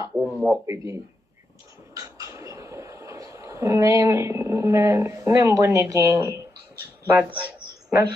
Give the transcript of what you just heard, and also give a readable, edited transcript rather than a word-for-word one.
Wommɔ edin. Membɔ ne din, but.